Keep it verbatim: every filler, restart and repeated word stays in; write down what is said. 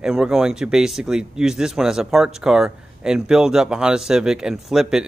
And we're going to basically use this one as a parts car and build up a Honda Civic and flip it.